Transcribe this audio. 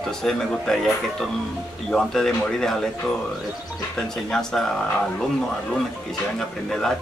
Entonces me gustaría que esto, yo antes de morir dejarle esta enseñanza a alumnos, alumnas que quisieran aprender arte.